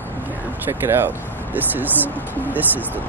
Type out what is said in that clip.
Yeah. Check it out. This is the